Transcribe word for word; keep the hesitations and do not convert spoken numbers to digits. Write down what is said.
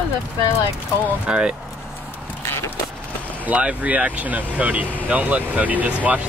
If they're like cold. All right. Live reaction of Cody. Don't look, Cody. Just watch.